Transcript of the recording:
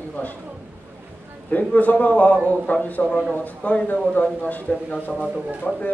ました。天狗様は大神様のお使いでございまして、皆様とご家庭。